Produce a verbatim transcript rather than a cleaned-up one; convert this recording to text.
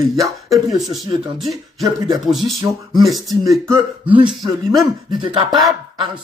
Et puis, ceci étant dit, j'ai pris des positions, m'estimer que monsieur lui-même, il était capable à un